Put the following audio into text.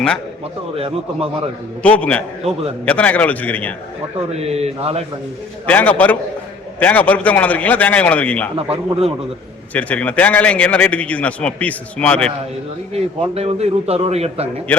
மொத்தம் ஒரு 250 மரம் இருக்குங்க. தோப்புங்க. தோப்பு தாங்க. எத்தனை ஏக்கராவில் வச்சிருக்கீங்க? மொத்தம் ஒரு 4 ஏக்கராங்க. தேங்காய் பருப்பு தான் கொண்டாந்துருக்கீங்களா, தேங்காய் கொண்டாந்துருக்கீங்களா? நான் பருப்பு மட்டும் தான் கொண்டு வந்திருக்கேன். சரி சரிங்கண்ணா. தேங்காயில இங்கே என்ன ரேட்டு விற்கிதுங்கண்ணா? சும்மா பீஸ் சும்மா ரேட். இது வரைக்கும் போன டைம் வந்து 26 ரூபாய்க்கு எடுத்தாங்க.